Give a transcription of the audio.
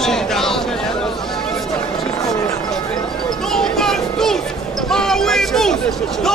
Donald Tusk! Mały mózg!